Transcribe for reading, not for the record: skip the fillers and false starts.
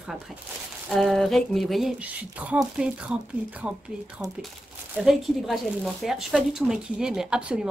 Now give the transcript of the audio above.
Après. Mais vous voyez, je suis trempée, trempée, trempée, trempée. Rééquilibrage alimentaire. Je suis pas du tout maquillée, mais absolument.